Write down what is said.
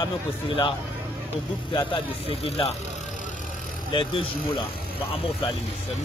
An bɛ ko Séguéla, au groupe théâtral de Séguéla, les deux jumeaux là, bon, an b'o fila de. C'est.